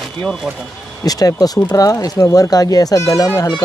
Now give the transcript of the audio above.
Pure cotton. इस type का suit रहा, इसमें वर्क आ गया ऐसा गला में हल्का।